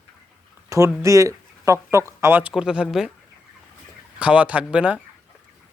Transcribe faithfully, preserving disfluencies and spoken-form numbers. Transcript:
ঠোঁট দিয়ে টক টক আওয়াজ করতে থাকবে, খাওয়া থাকবে না।